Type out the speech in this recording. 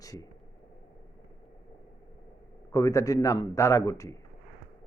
কবিতাটির নাম দাঁড়াগুটি।